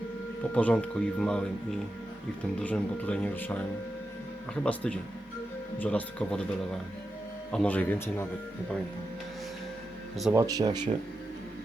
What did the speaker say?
Po porządku i w małym, i w tym dużym, bo tutaj nie ruszałem. A chyba z tydzień, że raz tylko wodę dolewałem. A może i więcej nawet, nie pamiętam. Zobaczcie, jak się